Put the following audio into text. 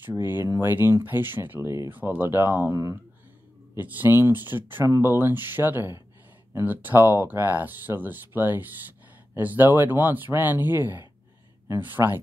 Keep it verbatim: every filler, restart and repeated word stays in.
And waiting patiently for the dawn. It seems to tremble and shudder in the tall grass of this place, as though it once ran here in fright.